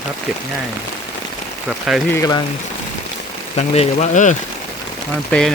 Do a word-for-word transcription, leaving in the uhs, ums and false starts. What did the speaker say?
ครับเก็บง่าย สำหรับใครที่กำลัง ลังเลว่า เออ นอนเปล